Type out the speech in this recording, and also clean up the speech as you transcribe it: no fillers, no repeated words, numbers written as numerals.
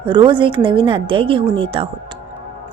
रोज एक नवीन अध्याय घेऊन येत आहोत.